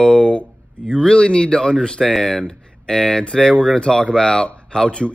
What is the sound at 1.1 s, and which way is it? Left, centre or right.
Speech, left.